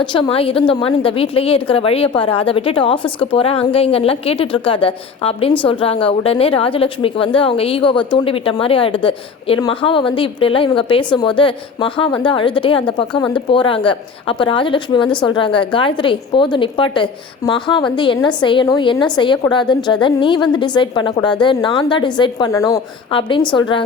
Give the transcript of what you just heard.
சமைச்சோமா இருந்தோமான்னு இந்த வீட்டிலேயே இருக்கிற வழியை பாரு, அதை விட்டுட்டு ஆஃபீஸ்க்கு போகிறேன் அங்கே இங்கெல்லாம் கேட்டுட்டு இருக்காத அப்படின்னு சொல்கிறாங்க. உடனே ராஜலட்சுமிக்கு வந்து அவங்க ஈகோவை தூண்டி விட்ட மாதிரி ஆயிடுது. என் மகாவை வந்து இப்படியெல்லாம் இவங்க பேசும்போது மகா வந்து அழுதுகிட்டே அந்த பக்கம் வந்து போகிறாங்க. அப்போ ராஜலட்சுமி வந்து சொல்கிறாங்க, காயத்ரி போதும் நிப்பாட்டு, மகா வந்து என்ன செய்யணும் என்ன செய்யக்கூடாதுன்றதை நீ வந்து டிசைட் பண்ணக்கூடாது, நான் தான் டிசைட் பண்ணணும் அப்படின்னு சொல்கிறாங்க.